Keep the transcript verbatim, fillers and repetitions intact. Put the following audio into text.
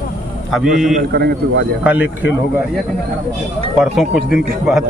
अभी करेंगे तो आ जाएगा। कल एक खेल होगा, परसों कुछ दिन के बाद।